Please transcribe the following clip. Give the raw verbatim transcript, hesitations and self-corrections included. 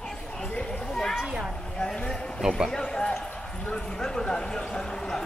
လည်းကြည့်ရသေးတယ်။ ဟုတ်ပါ။